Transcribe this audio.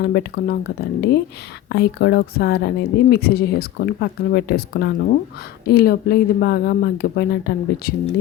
నానబెట్టుకున్నాం కదండి, అవి కూడా ఒకసారి అనేది మిక్సీ చేసేసుకొని పక్కన పెట్టేసుకున్నాను. ఈ లోపల ఇది బాగా మగ్గిపోయినట్టు అనిపించింది.